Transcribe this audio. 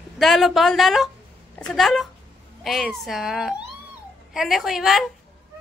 डालो बॉल डालो, ऐसा डालो, ऐसा। है देखो इवान।